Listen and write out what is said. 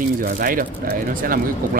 Rửa giấy được. Đấy, nó sẽ là một cái cục.